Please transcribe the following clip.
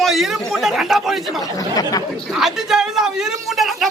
இரும்பு குண்டா ரெண்டா போயிடுச்சுமா. அடிச்சா அவன் இரும்பு குண்டா ரெண்டா.